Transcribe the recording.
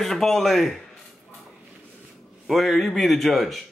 Chipotle. Well, here, you be the judge.